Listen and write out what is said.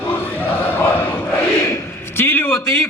Втілювати їх.